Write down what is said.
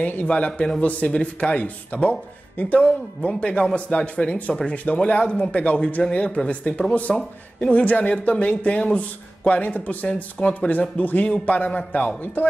E vale a pena você verificar isso, tá bom? Então, vamos pegar uma cidade diferente só para a gente dar uma olhada. Vamos pegar o Rio de Janeiro para ver se tem promoção. E no Rio de Janeiro também temos 40% de desconto, por exemplo, do Rio para Natal. Então